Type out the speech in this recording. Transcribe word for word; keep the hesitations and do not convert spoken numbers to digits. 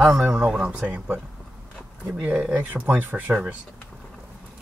I don't even know what I'm saying, but give me extra points for service.